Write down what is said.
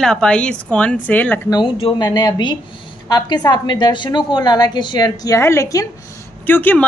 ला पाई ISKCON से लखनऊ, जो मैंने अभी आपके साथ में दर्शनों को लाला के शेयर किया है। लेकिन क्योंकि।